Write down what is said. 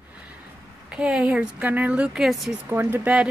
Okay, here's Gunner Lucas. He's going to bed.